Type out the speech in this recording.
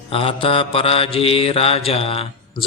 आता पराजये राजा.